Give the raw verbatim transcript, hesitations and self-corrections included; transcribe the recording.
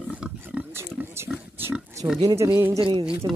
ಚೋಗಿನಿಂಚ ಇಂಚ ಇಂಚ.